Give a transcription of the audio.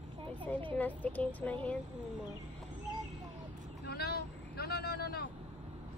My slime's not sticking to my hands anymore. No, no. No, no, no, no, no.